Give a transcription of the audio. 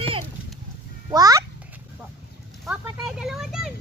What? Papatay dalawa dyan.